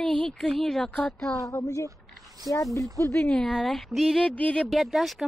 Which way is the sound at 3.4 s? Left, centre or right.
Centre.